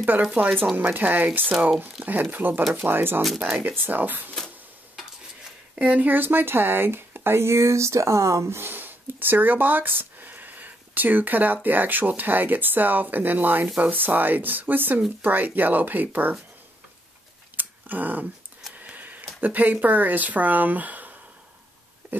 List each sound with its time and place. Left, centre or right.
0.0 s speech: right
0.3 s speech: right
0.7 s speech: right
3.7 s speech: right
5.8 s speech: right
8.5 s speech: right
17.6 s dog: right
18.8 s speech: right